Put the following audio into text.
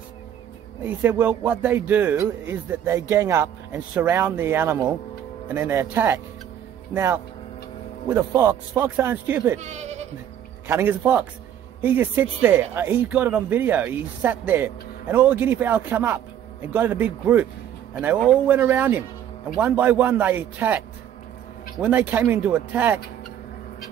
He said, well, what they do is that they gang up and surround the animal and then they attack. Now, with a fox, fox aren't stupid. Cunning as a fox. He just sits there. He's got it on video. He sat there and all the guinea fowl come up and got in a big group and they all went around him. And one by one they attacked. When they came in to attack,